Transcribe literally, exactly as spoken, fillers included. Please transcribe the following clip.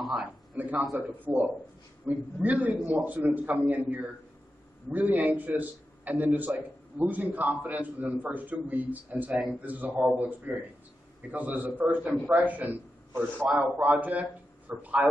High and the concept of flow. We really didn't want students coming in here really anxious and then just like losing confidence within the first two weeks and saying this is a horrible experience. Because as a first impression for a trial project, for pilot.